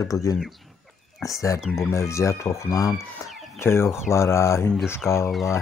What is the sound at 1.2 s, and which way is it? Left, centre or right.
Speech, left.